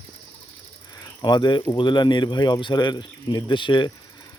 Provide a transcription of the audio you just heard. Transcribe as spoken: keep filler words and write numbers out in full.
আমাদের উপজেলা নির্বাহী অফিসারের নির্দেশে।